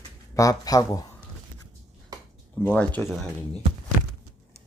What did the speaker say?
밥하고 뭐가 있죠, 제가 해야 되는 게?